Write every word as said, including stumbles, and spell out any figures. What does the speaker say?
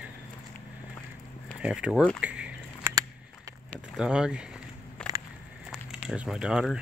After work, at the dog. There's my daughter.